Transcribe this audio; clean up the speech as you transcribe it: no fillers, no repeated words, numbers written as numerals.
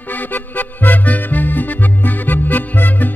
(no speech)